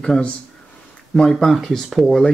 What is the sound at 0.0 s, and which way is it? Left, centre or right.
Speech, centre.